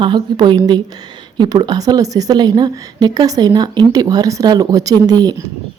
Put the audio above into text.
ఆగిపోయింది. ఇప్పుడు అసలు సిసలైన నిక్కాసైన ఇంటి వారసురాలు వచ్చింది.